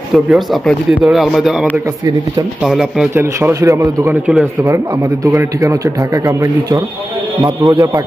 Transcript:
তো ভিউয়ার্স, আপনারা যদি এই ধরনের আলমারি আমাদের কাছ থেকে নিতে চান তাহলে আপনারা চাইলে সরাসরি আমাদের দোকানে চলে আসতে পারেন। আমাদের দোকানের ঠিকানা হচ্ছে ঢাকা কামরাঙ্গীরচর মাতবর বাজার।